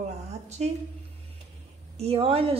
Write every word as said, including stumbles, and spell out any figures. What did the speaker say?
Chocolate. E olha,